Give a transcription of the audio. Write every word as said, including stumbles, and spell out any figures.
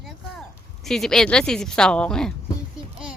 แล้วก็ สี่สิบเอ็ดและสี่สิบสอง สี่สิบเอ็ด